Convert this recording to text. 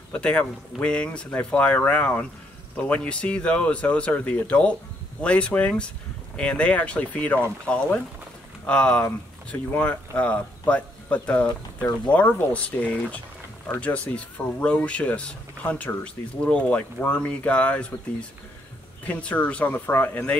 But they have wings and they fly around. But when you see those, those are the adult lacewings, and they actually feed on pollen. So you want, but their larval stage are just these ferocious hunters, these little like wormy guys with these pincers on the front, and